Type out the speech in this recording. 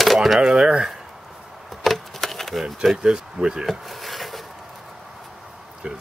On out of there and take this with you. Because